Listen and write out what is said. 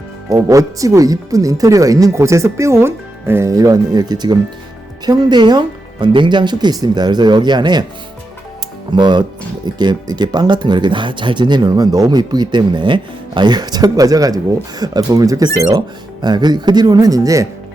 멋지고 이쁜 인테리어가 있는 곳에서 빼온 이런 이렇게 지금 평대형 냉장 쇼케이스입니다. 그래서 여기 안에 뭐 이렇게 빵 같은 거 이렇게 다 잘 진열해 놓으면 너무 이쁘기 때문에 이거 참고하셔가지고 보면 좋겠어요. 그 뒤로는 이제.